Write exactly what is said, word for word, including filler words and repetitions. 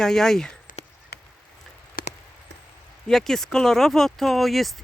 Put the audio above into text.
Ajaj. Jak jest kolorowo, to jest.